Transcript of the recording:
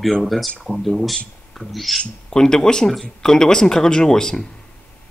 Белого, да, типа конь d8, конь g6. Конь d8, конь d8, король g8.